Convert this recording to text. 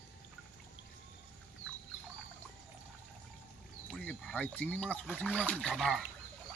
ওরে ভাই, চিংড়ি মাছ, ছোট চিংড়ি মাছের গাদা।